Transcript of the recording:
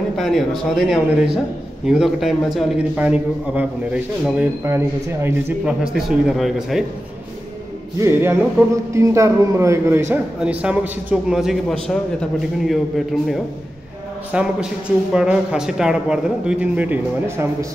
पानीहरू सधैँ नै आउने रहेछ। हिउँदको टाइममा चाहिँ अलिकति पानीको अभाव हुने रहेछ, नभए पानीको चाहिँ अहिले चाहिँ प्रशस्तै सुविधा रहेको छ है। यो हेरिहाल्नु, टोटल 3टा रुम रहेको रहेछ। अनि सामाकोशी चोक नजिकै पर्छ, यतापट्टि पनि यो बेडरुम नै हो। सामाकोशी चोकबाट खासै टाढो पर्दैन, 2-3 मिनट हिँड्यो भने सामाकोशी।